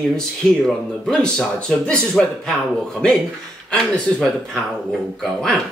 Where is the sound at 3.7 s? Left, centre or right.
Centre.